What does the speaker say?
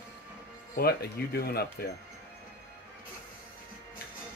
What are you doing up there?